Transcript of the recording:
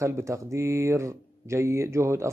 بتقدير جيد جهد.